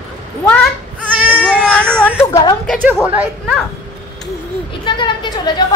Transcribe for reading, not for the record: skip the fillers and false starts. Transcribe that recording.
One one one, तो गरम कैसे हो रहा है इतना? इतना गरम कैसे हो रहा है? जाओ।